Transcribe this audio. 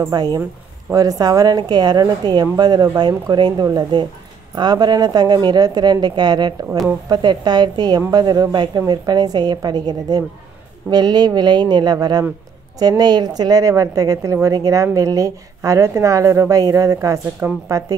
ரூபாயும் ஒரு சவரனுக்கு 280 ரூபாயும் குறைந்துள்ளது. ஆபரண தங்கம் 22 கேரட் 38,080 ரூபாய்க்கும் விற்பனை செய்யப்படுகிறது. வெள்ளி விலை நிலவரம். சென்னையில் சில்லறை வர்த்தகத்தில் ஒரு கிராம் வெள்ளி 64 ரூபாய் 20 காசுக்கும் 10.